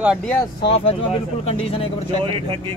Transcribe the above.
गाड़ी है, साफ है जो बिल्कुल कंडीशन एक बार चेक। चोरी ठगी।